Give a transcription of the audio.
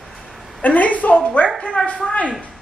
And he thought, where can I find?